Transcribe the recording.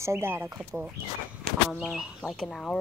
Said that a couple, like an hour.